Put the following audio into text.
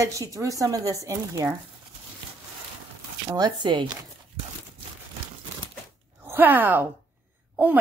She threw some of this in here. And let's see. Wow. Oh my.